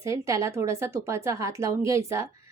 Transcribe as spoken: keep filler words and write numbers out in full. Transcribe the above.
असेल त्याला थोडासा तुपाचा हात लावून घ्यायचा.